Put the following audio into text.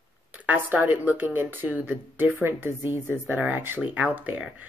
I started looking into the different diseases that are actually out there.